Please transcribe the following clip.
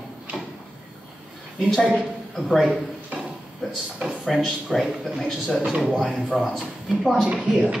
You take a grape that's a French grape that makes a certain sort of wine in France. You plant it here.